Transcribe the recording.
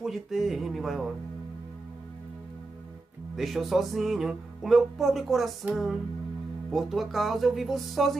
Pude ter Mi maior. Deixou sozinho o meu pobre coração. Por tua causa eu vivo sozinho.